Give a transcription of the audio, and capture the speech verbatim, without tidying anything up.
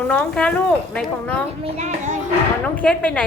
น้องคะลูกไหนของน้อง ไม่ได้เลย ของน้องเคสไปไหน